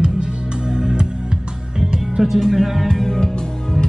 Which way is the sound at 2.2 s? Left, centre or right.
Centre.